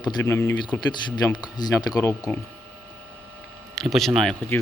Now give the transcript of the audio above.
Потрібно мені відкрутити, щоб зняти коробку. І починаю. Хотів.